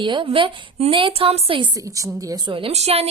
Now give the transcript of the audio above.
Ve n tam sayısı için diye söylemiş. Yani